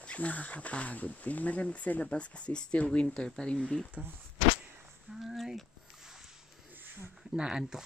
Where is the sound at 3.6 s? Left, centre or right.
Centre.